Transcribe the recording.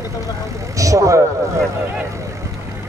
शुभ।